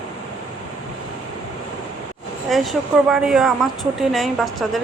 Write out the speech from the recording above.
এই শুক্রবারইও আমার ছুটি নেই, বাচ্চাদের।